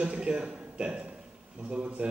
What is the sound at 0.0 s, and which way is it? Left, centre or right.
A man's voice, right.